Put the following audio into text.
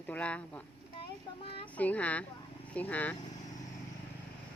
ตุลาบ่ ได้ประมาณ สิงหา สิงหา